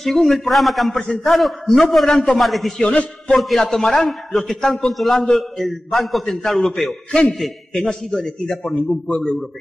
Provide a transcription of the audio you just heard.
Según el programa que han presentado, no podrán tomar decisiones porque la tomarán los que están controlando el Banco Central Europeo. Gente que no ha sido elegida por ningún pueblo europeo.